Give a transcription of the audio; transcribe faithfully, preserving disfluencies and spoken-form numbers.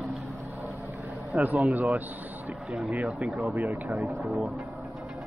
As long as I stick down here, I think I'll be okay for.